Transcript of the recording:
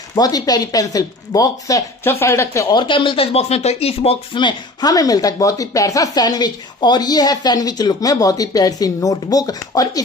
बहुत ही प्यारी pencil box है। चलो साइड रखते हैं। और क्या मिलता है इस बॉक्स में? तो इस बॉक्स में हमें मिलता है बहुत ही प्यारा सा सैंडविच, और ये है सैंडविच लुक में बहुत ही प्यारी सी नोटबुक। और